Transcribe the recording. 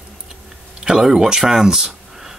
Hello watch fans.